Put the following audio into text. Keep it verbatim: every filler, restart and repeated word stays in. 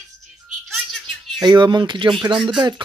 Are you a monkey jumping on the bed?